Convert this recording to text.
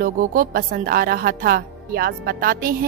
लोगों को पसंद आ रहा था। रियाज बताते हैं।